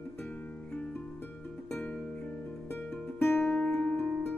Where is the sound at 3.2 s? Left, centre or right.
Left.